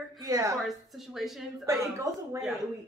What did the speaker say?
Yeah. As far as situations. But it goes away. Yeah. And we